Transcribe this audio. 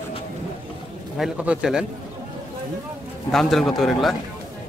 ভাই কত চাইলেন? দাম চাইলেন কত করে এগুলা?